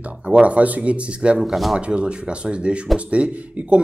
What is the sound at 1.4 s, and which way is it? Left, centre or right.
Speech, centre.